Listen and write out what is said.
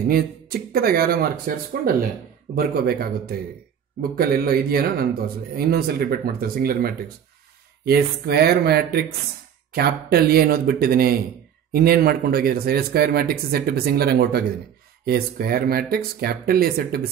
ನೀವು ಚಿಕ್ಕದಾಗಿ ಯಾರೋ ಮಾರ್ಕ್ ಸೇರಿಸ್ಕೊಂಡಲ್ಲೇ ಬರ್ಕೋಬೇಕಾಗುತ್ತೆ. ಬುಕ್ಕಲ್ಲಿ ಎಲ್ಲೋ ಇದೆಯೇನೋ ನಾನು ತೋರಿಸಲಿ. ಇನ್ನೊಂದ್ಸಲ ರಿಪೀಟ್ ಮಾಡ್ತೇನೆ. Singular matrix, a square matrix capital A ಅನ್ನೋದು ಬಿಟ್ಟಿದ್ದೀನಿ. ಇನ್ನೇನು ಮಾಡ್ಕೊಂಡು ಹೋಗಿದ್ರೆ sir? A square matrix said to be singular ಹಂಗೆ ಹೊಟ್ಟೋಗಿದ್ದೀನಿ. A square matrix capital A said to be.